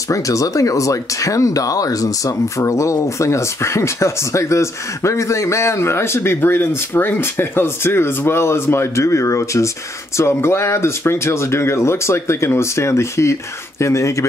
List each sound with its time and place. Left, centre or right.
0.1 s speech: left